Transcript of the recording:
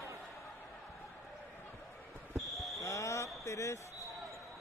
30 30।